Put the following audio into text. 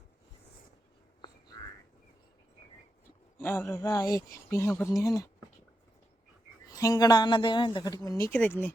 અરે એક પીહો ઘરની હે ને હિંગણા ના દેવાય ને તો ઘડીકમાં નીકળે જ નહીં.